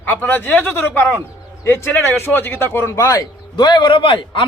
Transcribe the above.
আপনারা যে যতটুকু পারেন এই ছেলেটাকে সহযোগিতা করুন ভাই, দয়া করে ভাই।